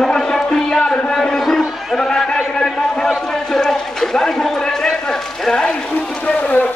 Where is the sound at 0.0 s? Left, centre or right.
Centre.